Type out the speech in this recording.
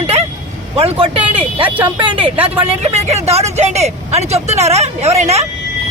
అంటే వాళ్ళు కొట్టేయండి, లేకపోతే చంపేయండి, లేకపోతే వాళ్ళ ఇంటి మీదకి దాడులు చేయండి అని చెప్తున్నారా ఎవరైనా?